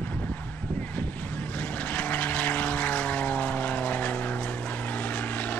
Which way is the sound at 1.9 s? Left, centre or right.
Left.